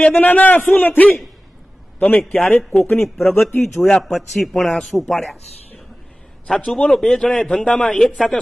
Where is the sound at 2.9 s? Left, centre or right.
Centre.